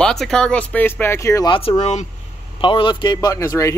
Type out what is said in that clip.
Lots of cargo space back here, lots of room. Power lift gate button is right